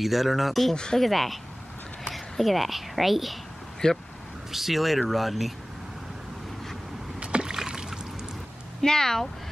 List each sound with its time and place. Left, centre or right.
0.0 s a woman's voice: centre
3.8 s speech: centre
4.5 s speech: centre
7.2 s rowboat: right
7.4 s rowboat: centre
8.8 s speech: centre